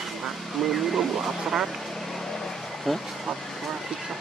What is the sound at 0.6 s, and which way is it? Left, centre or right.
Speech, centre.